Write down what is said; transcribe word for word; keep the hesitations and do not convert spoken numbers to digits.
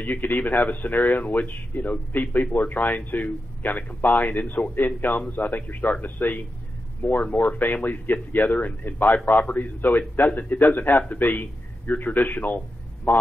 You could even have a scenario in which, you know, people are trying to kind of combine incomes. I think you're starting to see more and more families get together and, and buy properties. And so it doesn't, it doesn't have to be your traditional mom.